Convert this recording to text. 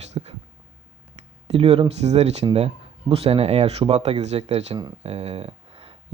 Diliyorum sizler için de bu sene eğer Şubat'ta gidecekler için.